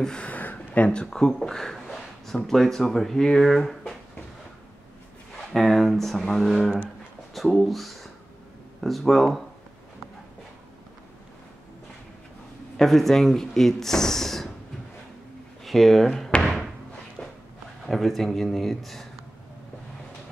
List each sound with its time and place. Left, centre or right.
0.0 s a sound: centre
0.8 s speech: centre
5.5 s speech: centre
12.7 s speech: centre
15.6 s speech: centre
17.2 s walk: centre
17.8 s speech: centre